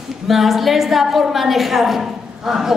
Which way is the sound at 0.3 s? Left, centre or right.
Centre.